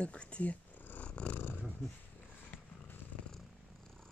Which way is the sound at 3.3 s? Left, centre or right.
Centre.